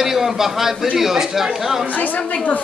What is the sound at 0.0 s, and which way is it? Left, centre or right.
A man's voice, centre.